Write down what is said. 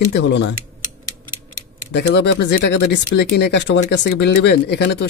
কিনতে হলো না। দেখা যাবে আপনি যে টাকাতে ডিসপ্লে কিনে কাস্টমারের কাছ থেকে বিল নেবেন, এখানে তো।